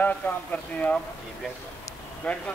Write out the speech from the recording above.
क्या काम करते हैं आप? जी, पेंट का। पेंट का।